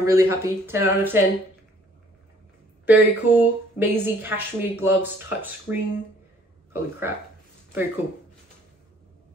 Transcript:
Really happy. 10 out of 10. Very cool. Meisie cashmere gloves, touchscreen. Holy crap. Very cool.